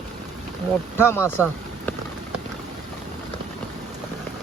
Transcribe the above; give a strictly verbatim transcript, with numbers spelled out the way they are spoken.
मोठा मासा.